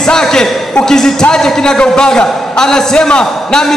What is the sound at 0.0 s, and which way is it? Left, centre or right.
A man's voice, centre.